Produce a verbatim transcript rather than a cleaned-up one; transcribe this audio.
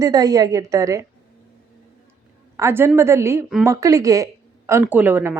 ತಾಯಿಯಾಗಿರ್ತಾರೆ. ಆ ಜನ್ಮದಲ್ಲಿ ಮಕ್ಕಳಿಗೆ ಅನುಕೂಲವನ್ನು.